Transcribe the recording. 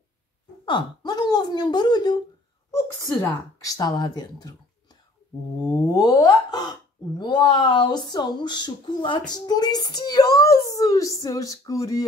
Ah, mas não houve nenhum barulho. O que será que está lá dentro? Oh, uau! São uns chocolates deliciosos, seus curiosos!